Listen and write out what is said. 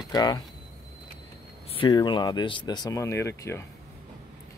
Ficar firme lá dessa maneira aqui, ó.